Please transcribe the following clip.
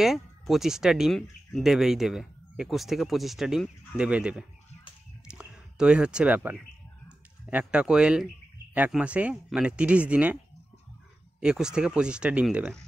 25টা ডিম দেবেই দেবে, 21 থেকে 25টা ডিম দেবেই দেবে। তো এই হচ্ছে ব্যাপার। একটা কোয়েল এক মাসে মানে 30 দিনে 21 থেকে 25টা ডিম দেবে।